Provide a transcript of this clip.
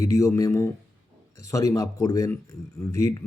Video memo, sorry মাফ করবেন, ভিড।